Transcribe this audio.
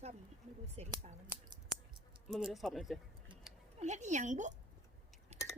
ซ่อมไม่รู้เสร็จหรือเปล่า มันมีรถสอบเลยสิ เฮ็ดอีหยังบุ